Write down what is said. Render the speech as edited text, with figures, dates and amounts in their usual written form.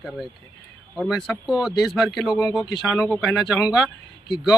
कर रहे थे। और मैं सबको, देश भर के लोगों को, किसानों को कहना चाहूँगा कि गौ।